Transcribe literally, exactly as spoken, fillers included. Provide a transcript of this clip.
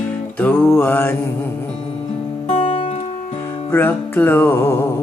ตะวัน รักโลก